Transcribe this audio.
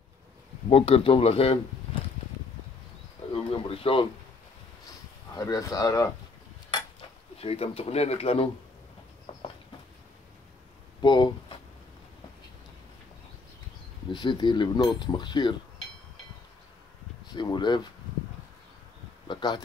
בוקר טוב לכם, היום יום ראשון, אחרי הסערה שהייתה מתוכננת לנו. פה ניסיתי לבנות מכשיר, שימו לב, לקחתי